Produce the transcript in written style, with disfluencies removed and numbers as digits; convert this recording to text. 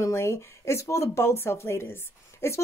It's for the bold self leaders. It's for